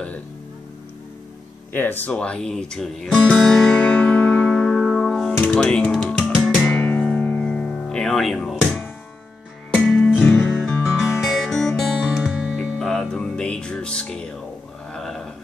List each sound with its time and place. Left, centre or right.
1.7 s speech: left; by 3.7 s centre
3.7 s music: centre
6.0 s music: centre
9.9 s music: centre
10.5 s music: centre
12.1 s music: centre
12.7 s music: centre
14.9 s a sound: centre